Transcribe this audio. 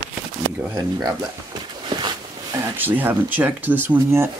Let me go ahead and grab that. I actually haven't checked this one yet.